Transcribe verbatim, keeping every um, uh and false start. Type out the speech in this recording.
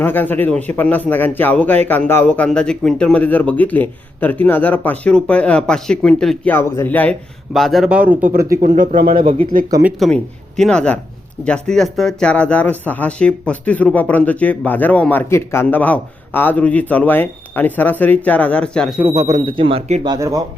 ग्राहकांसाठी दोनशे पन्नास नगांची आवक आहे. कांदा आवक अंदाजे क्विंटलमध्ये जर बघितले तर तीन हजार पाचशे रुपये अ, पाचशे क्विंटल इतकी आवक झालेली आहे. बाजारभाव रुपये प्रति क्विंटलप्रमाणे बघितले, कमीत कमी तीन हजार, जास्तीत जास्त चार हजार सहाशे पस्तीस रुपयापर्यंतचे बाजारभाव, मार्केट कांदा भाव आज रोजी चालू आहे आणि सरासरी चार हजार चारशे रुपयापर्यंतचे मार्केट बाजारभाव.